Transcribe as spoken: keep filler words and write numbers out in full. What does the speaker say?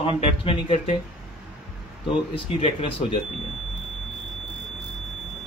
हम डेप्थ में नहीं करते तो इसकी रेकरेंस हो जाती है।